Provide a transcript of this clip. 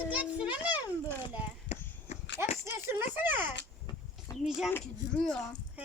Bisiklet süremiyorum böyle. Ya bisiklet sürmesene. Sürmeyeceğim ki, duruyor.